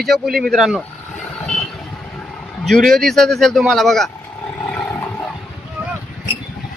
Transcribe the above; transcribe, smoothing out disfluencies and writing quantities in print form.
चौफुली मित्रांनो, जुडिओ दिसत असेल तुम्हाला बघा.